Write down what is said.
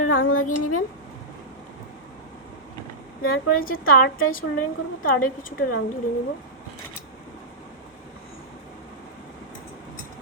রাং লাগিয়ে নেবেন। নেওয়ার পরে যে তারটাই সোল্ডারিং করবো তারে কিছুটা রাং ধরে নেব।